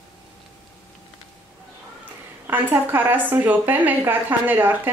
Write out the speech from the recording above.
Անցավ 40 րոպե, մեր գաթաները արդեն